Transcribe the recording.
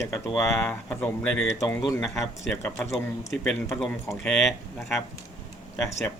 ยบกับตัวพัดลมได้เลยตรงรุ่นนะครับ เสียบกับพัดลมที่เป็นพัดลมของแท้นะครับ จะเสียบ